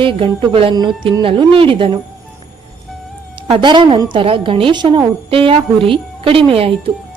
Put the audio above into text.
ಗಂಟುಗಳನ್ನು ತಿನ್ನಲು ನೀಡಿದನು. ಅದರ ನಂತರ ಗಣೇಶನ ಹೊಟ್ಟೆಯ ಉರಿ ಕಡಿಮೆಯಾಯಿತು.